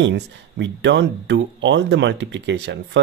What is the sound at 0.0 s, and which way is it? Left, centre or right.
Speech, right.